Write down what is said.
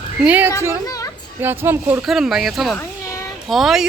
Niye yatıyorum? Yatmam, korkarım ben, yatamam. Anne. Hayır.